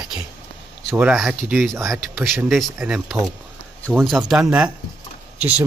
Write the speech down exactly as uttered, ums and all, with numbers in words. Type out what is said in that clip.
Okay, so what I had to do is I had to push on this and then pull. So once I've done that, just